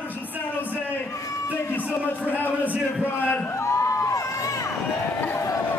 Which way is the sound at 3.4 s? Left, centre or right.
Left.